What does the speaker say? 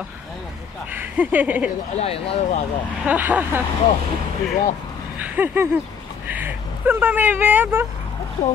É, olha aí, lá, lá, ó. Ó, igual. Você não tá nem vendo?